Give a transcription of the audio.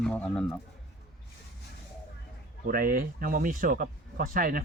บ่อันนั้นเนาะ ผู้ใดยังบ่มีโชคกับพ่อชัยนะ